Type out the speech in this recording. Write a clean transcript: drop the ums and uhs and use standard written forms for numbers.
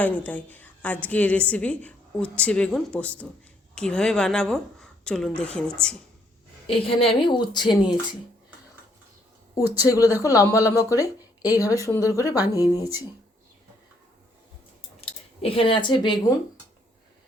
হয়নি তাই আজকে রেসিপি উচ্ছে বেগুন পোস্ত কীভাবে বানাবো চলুন দেখে নিচ্ছি। এখানে আমি উচ্ছে নিয়েছি। উচ্ছেগুলো দেখো লম্বা লম্বা করে এইভাবে সুন্দর করে বানিয়ে নিয়েছি। এখানে আছে বেগুন।